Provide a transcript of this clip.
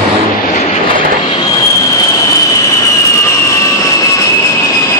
(no speech)